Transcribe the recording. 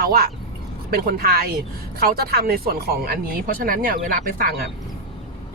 อะ เป็นคนไทย เขาจะทำในส่วนของอันนี้ เพราะฉะนั้นเนี่ยเวลาไปสั่งอะ